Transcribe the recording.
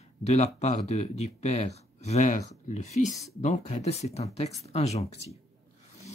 De la part du père vers le fils. Donc هذا c'est un texte injonctif.